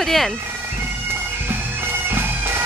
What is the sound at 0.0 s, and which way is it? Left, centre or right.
Speech, centre.